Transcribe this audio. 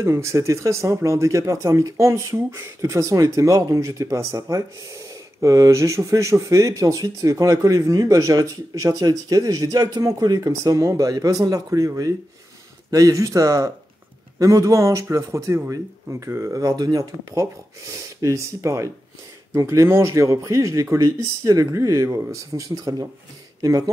Donc ça a été très simple, hein, décapeur thermique en dessous, de toute façon elle était morte, donc j'étais pas à ça près. J'ai chauffé, chauffé, et puis ensuite, quand la colle est venue, bah, j'ai retiré l'étiquette et je l'ai directement collée, comme ça au moins, bah, il n'y a pas besoin de la recoller, vous voyez. Là, il y a juste à... Même au doigt, hein, je peux la frotter, vous voyez. Donc elle va redevenir toute propre. Et ici, pareil. Donc l'aimant, je l'ai repris, je l'ai collé ici à la glu, et ça fonctionne très bien. Et maintenant,